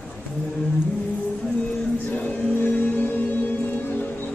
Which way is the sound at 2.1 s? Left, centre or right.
Left.